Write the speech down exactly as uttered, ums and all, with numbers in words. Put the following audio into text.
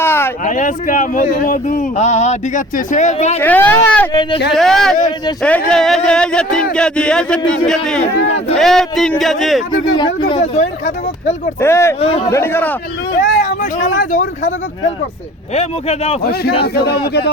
আয়াসকা মধু মধু। হ্যাঁ হ্যাঁ ঠিক আছে, শেষ। এই যে শেষ, এই যে এই যে এই যে তিন কেজি, এই যে তিন কেজি, এই তিন কেজি। জহির খাদক ফেল করছে। এই রেডি করো। এই আমার শালা জহির খাদক ফেল করছে। এ মুখে দাও। মুখে দাও, মুখে দাও।